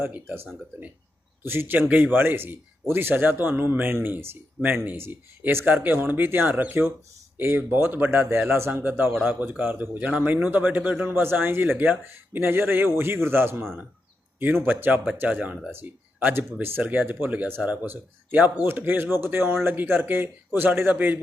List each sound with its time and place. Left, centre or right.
0.1 s speech: right
11.0 s speech: right